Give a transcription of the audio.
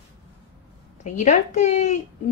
자, 일할 때.